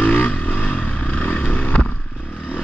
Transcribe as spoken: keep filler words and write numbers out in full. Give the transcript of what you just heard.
(no speech)